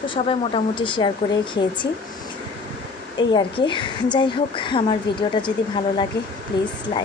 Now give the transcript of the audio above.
তো সবাই মোটামুটি শেয়ার করে খেয়েছি, এই আর কি। যাই হোক, আমার ভিডিওটা যদি ভালো লাগে প্লিজ লাইক।